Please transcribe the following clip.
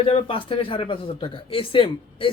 যাবে 5 থেকে 5,500 টাকা। এই সেম।